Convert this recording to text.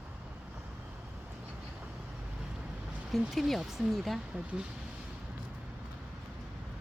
빈틈이 없습니다. 여기.